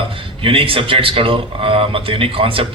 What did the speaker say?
Unique ಸಬ್ಜೆಕ್ಟ್ಸ್ಗಳು ಮತ್ತು unique concept.